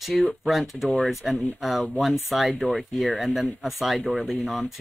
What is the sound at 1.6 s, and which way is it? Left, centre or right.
Speech, centre.